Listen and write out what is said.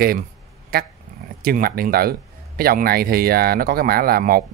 Kìm cắt chân mạch điện tử. Cái dòng này thì nó có cái mã là.